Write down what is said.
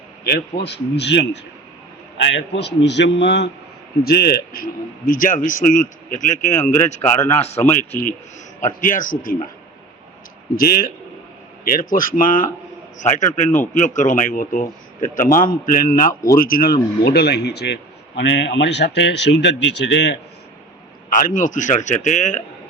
Air force museum છે. આ air force મ્યુઝિયમમાં જે બીજા વિશ્વયુદ્ધ એટલે કે અંગ્રેજ કાળના સમયથી અત્યાર સુધીમાં જે એરફોર્સમાં ફાઇટર પ્લેનનો ઉપયોગ કરવામાં આવ્યો હતો, તે તમામ પ્લેનના ઓરિજિનલ મોડલ અહીં છે. અને અમારી સાથે શિવદત્તજી છે, જે આર્મી ઓફિસર છે તે.